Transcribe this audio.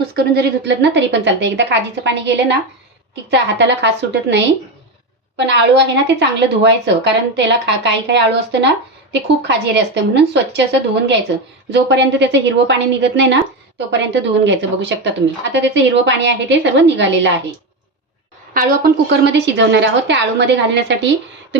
कुस्करून जरी धुतलं ना तरी पण चालतं. एकदा खाजीचं पाणी गेलं ना की हाताला खाज सुटत नाही. पण आळू आहे ना ते चांगलं धुवायचं, कारण त्याला काही काही आळू असतं ना ते खूप खाजेरे असतं, म्हणून स्वच्छ असं धुवून घ्यायचं. जोपर्यंत त्याचं हिरवं पाणी निघत नाही ना तोपर्यंत धुवून घ्यायचं. बघू शकता तुम्ही, आता त्याचं हिरवं पाणी आहे ते सर्व निघालेलं आहे. आळू आपण कुकरमध्ये शिजवणार आहोत. त्या आळूमध्ये घालण्यासाठी.